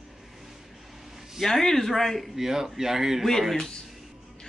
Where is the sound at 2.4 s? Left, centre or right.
Centre.